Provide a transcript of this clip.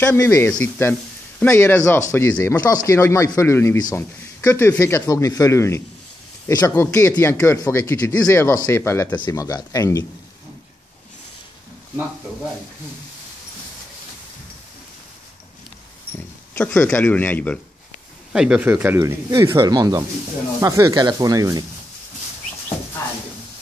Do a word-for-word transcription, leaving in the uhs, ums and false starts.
Semmi vész itten. Ne érezze azt, hogy izé. Most azt kéne, hogy majd fölülni viszont. Kötőféket fogni, fölülni. És akkor két ilyen kört fog egy kicsit izélve, azt szépen leteszi magát. Ennyi. Na, próbáljuk. Csak föl kell ülni egyből. Egyből föl kell ülni. Ülj föl, mondom. Már föl kellett volna ülni.